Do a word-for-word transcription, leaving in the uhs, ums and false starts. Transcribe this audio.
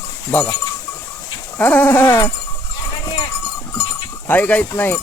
बघा, हाय काहीच नाही.